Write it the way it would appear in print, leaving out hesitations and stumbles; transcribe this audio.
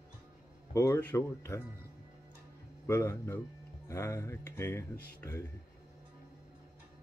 For a short time, but I know I can't stay.